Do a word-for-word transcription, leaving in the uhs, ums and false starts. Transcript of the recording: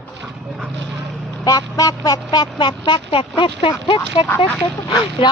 Pack pack pack pack pack pack pack pack pack pack pack pack pack.